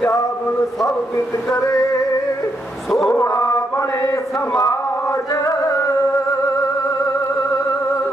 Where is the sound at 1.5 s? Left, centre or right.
Left.